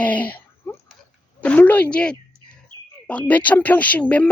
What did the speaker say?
물론 이제 막 몇천 평씩 몇만.